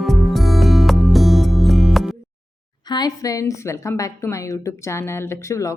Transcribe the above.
Hi friends, welcome back to my YouTube channel Rakshi vlog.